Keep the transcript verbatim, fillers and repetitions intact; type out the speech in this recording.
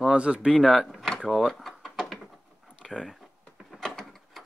As long as this B-nut, we call it. Okay.